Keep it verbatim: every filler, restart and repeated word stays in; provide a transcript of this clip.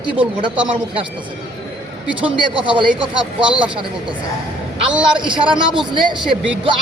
কি বলবো, ওটা তো আমার মুখে আসতেছে না। পিছন দিয়ে কথা বলে, এই কথা আল্লাহর সাথে বলতেছে। আল্লাহর ইশারা না বুঝলে সে বিজ্ঞ।